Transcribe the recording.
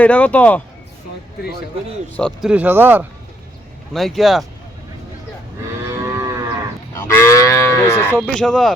এটা কত? 36,000 নাই কিয়া? এটা হচ্ছে 24,000।